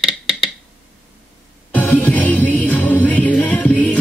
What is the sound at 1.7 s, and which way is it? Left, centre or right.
Music, left.